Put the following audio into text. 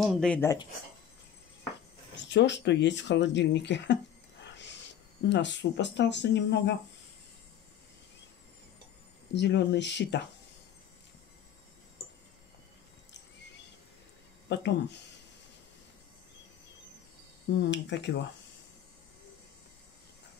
Будем доедать все, что есть в холодильнике. У нас суп остался немного. Зеленый щита. Потом, как его?